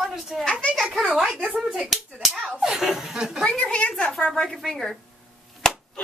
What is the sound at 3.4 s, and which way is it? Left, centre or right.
Speech, left.